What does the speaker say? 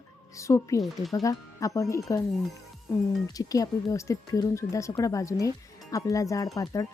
सोपी होते. बघा, आपण चिक्की आपली व्यवस्थित फिरूनसुद्धा सगळ्या बाजूने आपल्याला जाड पातळ.